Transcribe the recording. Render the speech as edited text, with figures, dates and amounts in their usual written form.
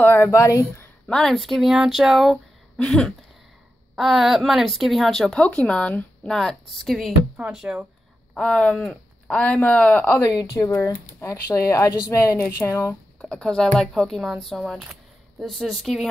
Everybody. My name's Skivvy Honcho. My name's Skivvy Honcho Pokemon, not Skivvy Honcho. I'm a other YouTuber, actually. I just made a new channel because I like Pokemon so much. This is Skivvy.